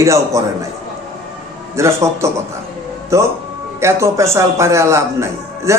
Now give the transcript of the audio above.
এটাও করে নাই, যেটা সত্য কথা। তো এত পেশাল পারে লাভ নাই।